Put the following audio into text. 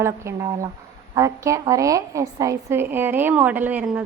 ഉണ്ടാവുമല്ലോ, അതൊക്കെ ഒരേ സൈസ് ഒരേ മോഡൽ വരുന്നത്.